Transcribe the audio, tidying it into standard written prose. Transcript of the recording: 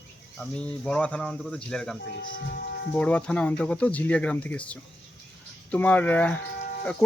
আমি বড়মা থানার অন্তর্গত ঝিলার গ্রাম থেকে এসেছি। বড়ুয়া থানা অন্তর্গত ঝিলিয়া গ্রাম থেকে এসছো। তোমার কোন